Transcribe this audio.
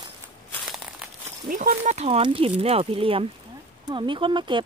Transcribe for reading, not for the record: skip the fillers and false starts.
มีคนมาถอนถิ่มแล้วพี่เหลี่ยม มีคนมาเก็บ